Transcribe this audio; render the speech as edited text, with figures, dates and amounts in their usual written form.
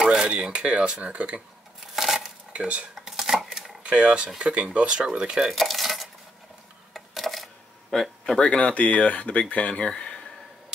Variety and chaos in our cooking, because chaos and cooking both start with a K. Alright, I'm breaking out the big pan here.